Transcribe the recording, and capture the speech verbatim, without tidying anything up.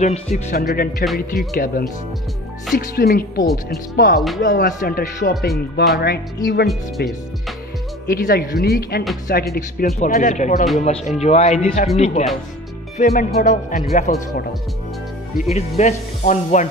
Six hundred thirty-three cabins, six swimming pools and spa, wellness center, shopping, bar and event space. It is a unique and exciting experience for visitors. You must enjoy this uniqueness. Fairmont Hotel and Raffles Hotel. It is based on one.